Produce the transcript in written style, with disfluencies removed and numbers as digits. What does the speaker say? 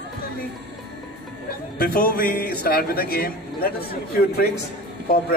Before we start with the game, let us see a few tricks for.